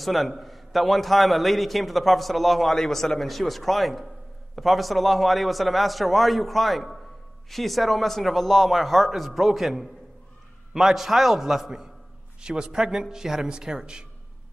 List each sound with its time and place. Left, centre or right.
0.0 s a man's voice: centre